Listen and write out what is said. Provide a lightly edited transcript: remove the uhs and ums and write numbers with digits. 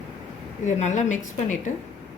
இதை நல்லா மிக்ஸ் பண்ணிவிட்டு.